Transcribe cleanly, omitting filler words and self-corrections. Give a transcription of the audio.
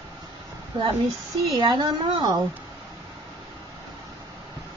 Let me see. I don't know.